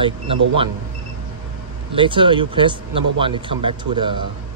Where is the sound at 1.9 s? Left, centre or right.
Centre.